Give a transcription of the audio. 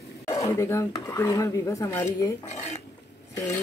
ये देखा तकरीबन भी बस हमारी ये सेवई।